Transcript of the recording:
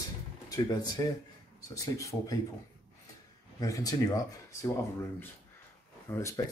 Two beds here, so it sleeps four people. I'm going to continue up, see what other rooms. I expect.